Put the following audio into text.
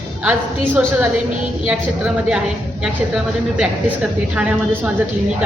आज 30 वर्ष झाले मी या क्षेत्रामध्ये आहे. या क्षेत्रामध्ये मी प्रॅक्टिस करते. ठाण्यामध्येच माझं क्लिनिक.